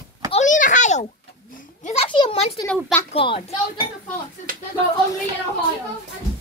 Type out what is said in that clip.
Only in Ohio. There's actually a monster in our backyard. No, there's a fox. No, only in Ohio.